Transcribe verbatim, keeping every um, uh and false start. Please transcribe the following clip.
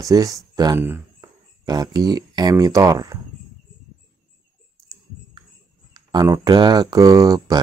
Basis dan kaki emitor. Anoda ke